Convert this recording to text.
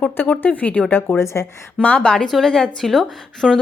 করতে করতে ভিডিওটা করেছে। মা বাড়ি চলে যাচ্ছিল, সোনু।